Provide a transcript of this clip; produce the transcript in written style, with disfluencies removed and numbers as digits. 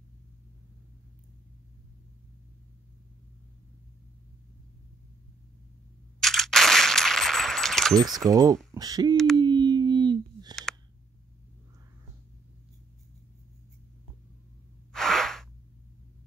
Quick scope. Sheesh.